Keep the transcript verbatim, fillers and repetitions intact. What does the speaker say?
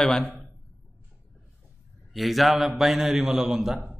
वान हेक्जालाई बाइनरीमा लगाउँ त।